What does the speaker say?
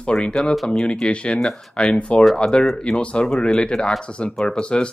For internal communication and for other, server related access and purposes.